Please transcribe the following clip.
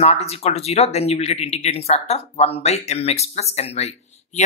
Not is equal to 0, then you will get integrating factor 1 by mx plus ny. Here